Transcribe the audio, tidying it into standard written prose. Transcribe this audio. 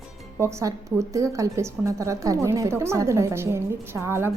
ఒకసారి పూర్తిగా కలిపేసుకున్న తర్వాత కర్రీని అయితే ఒకసారి ట్రై చేయండి, చాలా.